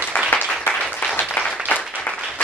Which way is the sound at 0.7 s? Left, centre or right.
Left.